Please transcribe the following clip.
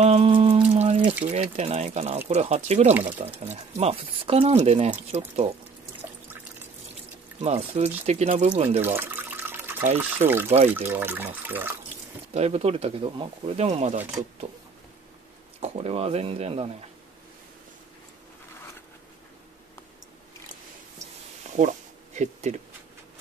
あんまり増えてないかな。これ 8g だったんですよね。まあ2日なんでね、ちょっと、まあ数字的な部分では対象外ではありますが、だいぶ取れたけど、まあこれでもまだちょっと、これは全然だね。ほら、減ってる。